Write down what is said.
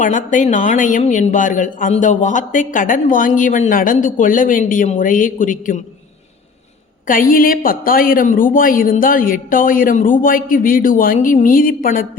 பணத்தை நாணயம் என்பார்கள். அந்த வார்த்தை கடன் வாங்கியவன் நடந்து கொள்ள வேண்டிய முறையைக் குறிக்கும். கையிலே 10,000 ரூபாய் இருந்தால் 8,000 ரூபாய்க்கு வீடு வாங்கி மீதிப் பணத்தில்.